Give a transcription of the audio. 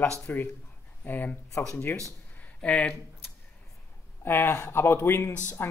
Last 3,000 years. About winds and